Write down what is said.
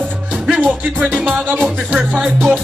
Me walk it when the maga, but me prefer it buff.